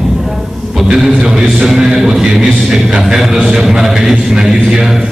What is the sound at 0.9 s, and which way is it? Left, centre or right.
Speech, centre.